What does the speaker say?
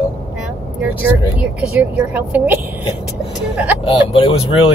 Yeah, because you're helping me to do that. But it was really.